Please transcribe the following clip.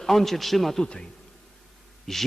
On cię trzyma tutaj.